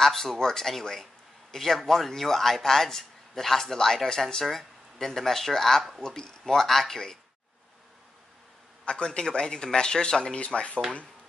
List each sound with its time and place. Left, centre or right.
0.0 s a man's voice: centre
8.8 s speech: left